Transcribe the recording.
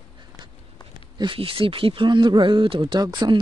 If you see people on the road or dogs on